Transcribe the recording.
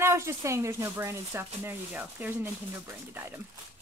I was just saying there's no branded stuff, and there you go. There's a Nintendo branded item.